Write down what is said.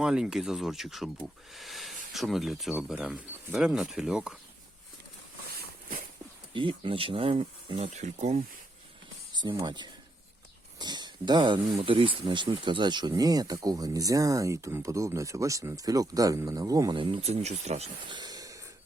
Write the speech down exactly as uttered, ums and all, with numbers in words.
Маленький зазорчик, щоб був. Що ми для цього беремо? Беремо надфільок і починаємо надфільком знімати. Да, ну, мотористи почнуть казати, що ні, такого нельзя і тому подобне. Все, бачите, надфільок, да, він в мене вломаний, ну це нічого страшного.